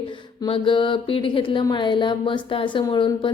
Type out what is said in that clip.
मग पीठ घेतलं मळायला, मस्त असं मळून पण.